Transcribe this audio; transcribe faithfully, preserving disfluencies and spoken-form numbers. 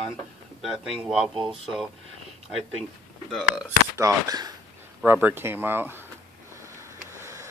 That thing wobbles, so I think the stock rubber came out.